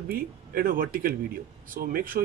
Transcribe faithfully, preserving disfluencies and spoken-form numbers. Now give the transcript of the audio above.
Be in a vertical video. So make sure.